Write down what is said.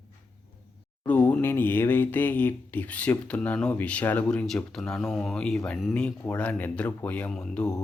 ఇప్పుడు నేను ఏవైతే ఈ టిప్స్ చెప్తున్నానో, విషయాల గురించి చెప్తున్నానో, ఇవన్నీ కూడా నిద్రపోయే ముందు.